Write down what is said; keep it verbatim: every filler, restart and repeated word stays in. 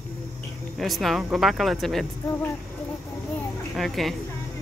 Just now, go back a little bit. Go back a little bit. Okay.